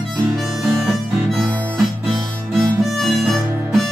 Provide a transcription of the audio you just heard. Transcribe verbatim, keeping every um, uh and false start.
(no speech)